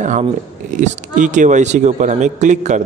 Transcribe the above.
हम इस eKYC के ऊपर हमें क्लिक कर।